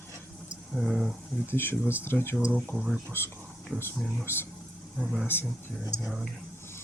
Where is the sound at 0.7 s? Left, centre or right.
Centre.